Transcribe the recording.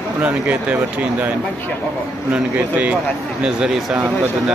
انهن کي هتي وٺي ايندا آهن، انهن کي هتي هن ذريعي سان ٻڌندا.